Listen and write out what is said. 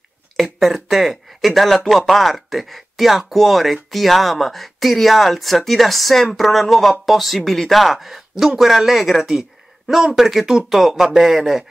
È per te, è dalla tua parte, ti ha a cuore, ti ama, ti rialza, ti dà sempre una nuova possibilità. Dunque rallegrati, non perché tutto va bene,